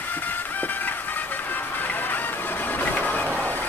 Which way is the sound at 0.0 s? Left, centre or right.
Left.